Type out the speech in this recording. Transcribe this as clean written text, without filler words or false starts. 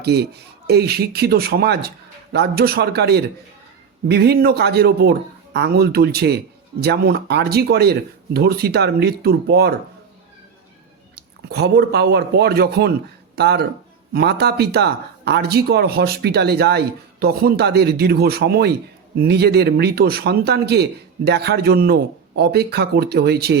এই শিক্ষিত সমাজ রাজ্য সরকারের বিভিন্ন কাজের ওপর আঙুল তুলছে। যেমন আরজি করের ধর্ষিতার মৃত্যুর পর খবর পাওয়ার পর যখন তার মাতা পিতা আরজিকর হসপিটালে যায়, তখন তাদের দীর্ঘ সময় নিজেদের মৃত সন্তানকে দেখার জন্য অপেক্ষা করতে হয়েছে।